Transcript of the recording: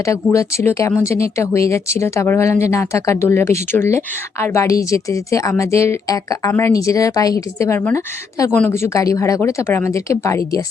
ঘুরাচ্ছিলো, কেমন জানি একটা হয়ে যাচ্ছিলো। তারপর ভাবলাম যে না থাক, আর দোলনা বেশি চড়লে আর বাড়ি যেতে যেতে আমাদের আমরা নিজেরা পায়ে হেঁটে যেতে পারবো না, তার কোনো কিছু গাড়ি ভাড়া করে তারপর আমাদেরকে বাড়ি দিয়ে।